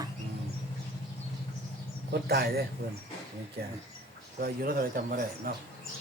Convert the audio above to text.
คนตายเด้เพิ่นไม่แก่ ก็อายุเราเท่าไหร่จำบ่ได้เนาะ